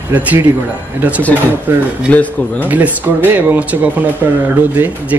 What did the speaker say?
এটা 3D করা, এটা হচ্ছে কখনো আপনার গ্লেজ করবে না, গ্লেজ করবে এবং হচ্ছে কখনো আপনার রোদে যে।